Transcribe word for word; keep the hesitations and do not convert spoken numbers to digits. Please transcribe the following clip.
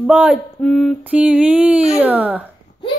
By T V.